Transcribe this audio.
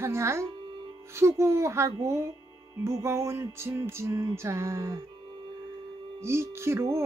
찬양 수고하고 무거운 짐진 자. 2kg.